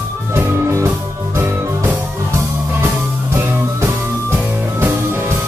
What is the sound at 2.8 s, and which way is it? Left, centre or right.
Music, right.